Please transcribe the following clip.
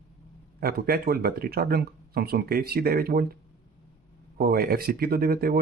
Apple 5 вольт Battery Charging, Samsung KFC 9 вольт, Huawei FCP до 9 вольт.